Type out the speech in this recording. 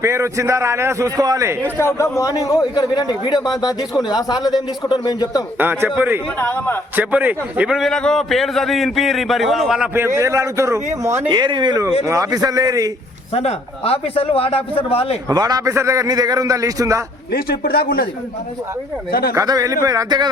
పేరు వచ్చిందా రాలేదా చూసుకోవాలి. List out morning ఇక్కడ వినండి, వీడియో మా తీసుకోండి. ఆ సార్లు ఏం తీసుకుంటారు మేము చెప్తాం. చెప్పుర్రి చెప్పుర్రి. ఇప్పుడు వీళ్ళకు పేర్లు చదివి వినిపిర్రి. మరి వాళ్ళ పేర్లు అడుగుతుర్రు. ఏరి వీళ్ళు ఆఫీసర్లు ఏరి? సన్న ఆఫీసర్లు, వార్డ్ ఆఫీసర్ వాళ్ళే. వార్డ్ ఆఫీసర్ దగ్గర నీ దగ్గర ఉందా లిస్ట్ ఉందా? లిస్ట్ ఇప్పుడు దాకా ఉన్నది సన్న. కథ వెళ్ళిపోయారు అంతే కదా.